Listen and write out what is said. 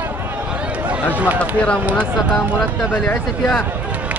هجمة خطيرة منسقة مرتبة لعسفيا.